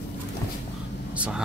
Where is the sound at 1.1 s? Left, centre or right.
Centre.